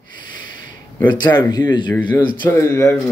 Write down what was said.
Tacabkii bay joogto.